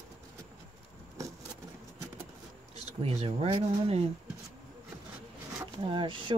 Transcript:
Squeeze it right on in. I sure.